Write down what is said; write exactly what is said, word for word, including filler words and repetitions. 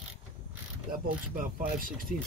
That bolt's about five sixteenths.